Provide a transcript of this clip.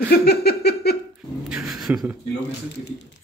Y luego me hace el piojito.